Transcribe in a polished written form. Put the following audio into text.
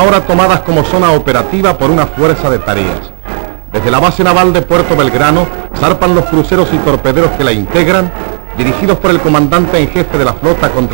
Ahora tomadas como zona operativa por una fuerza de tareas. Desde la base naval de Puerto Belgrano zarpan los cruceros y torpederos que la integran, dirigidos por el comandante en jefe de la flota contra